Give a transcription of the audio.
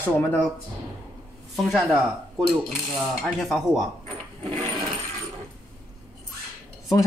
是我们的风扇的过滤那个安全防护网。风扇。